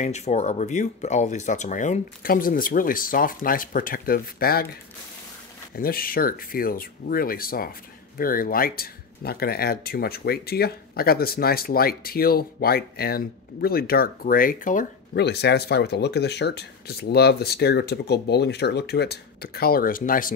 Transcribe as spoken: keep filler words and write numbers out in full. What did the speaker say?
For a review, but all of these thoughts are my own. Comes in this really soft, nice protective bag. And this shirt feels really soft, very light. Not gonna add too much weight to you. I got this nice light teal, white, and really dark gray color. Really satisfied with the look of the shirt. Just love the stereotypical bowling shirt look to it. The collar is nice and